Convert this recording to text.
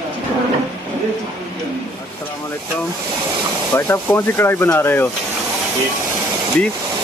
अस्सलाम वालेकुम भाई साहब, कौन सी कढ़ाई बना रहे हो? बीफ।